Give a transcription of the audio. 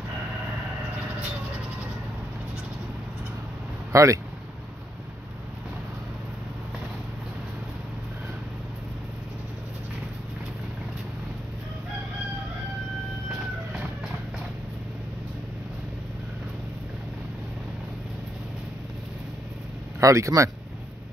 Harley. Harley, come on.